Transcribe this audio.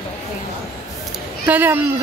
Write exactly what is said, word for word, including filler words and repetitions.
पहले हम।